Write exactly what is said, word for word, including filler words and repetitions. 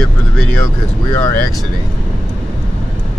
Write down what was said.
It for the video because we are exiting.